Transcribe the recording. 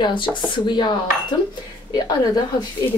Birazcık sıvı yağ aldım. Arada hafif elim.